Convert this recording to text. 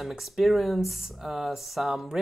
Some experience, some